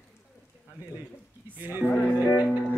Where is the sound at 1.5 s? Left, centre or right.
Right.